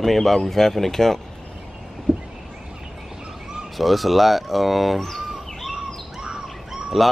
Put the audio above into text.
I mean by revamping the camp. So it's a lot of